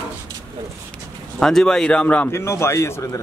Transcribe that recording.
हाँ जी भाई, राम राम। तीनों भाई हैं सुरेंद्र।